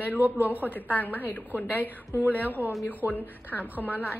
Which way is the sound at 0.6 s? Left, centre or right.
Left.